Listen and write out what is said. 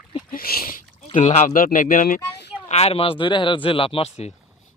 লাভ দাও। একদিন আমি আর মাছ ধরে হেরা যে লাভ মারছি।